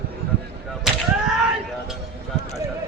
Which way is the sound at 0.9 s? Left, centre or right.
Centre.